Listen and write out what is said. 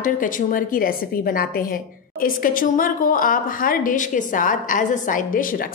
कचूमर की रेसिपी बनाते हैं। इस कचूमर को आप हर डिश के साथ as a side dish रख।